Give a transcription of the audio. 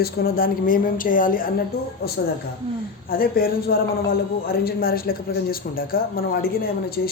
చేసుకున్నావు, దానికి మేమేం చేయాలి అన్నట్టు వస్తుంది అక్క. అదే పేరెంట్స్ ద్వారా మనం వాళ్ళకు అరేంజ్డ్ మ్యారేజ్ లెక్క ప్రకారం చేసుకుంటాక మనం అడిగిన ఏమైనా చేసి.